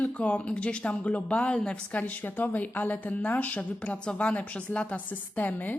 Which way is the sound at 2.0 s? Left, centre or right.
Left.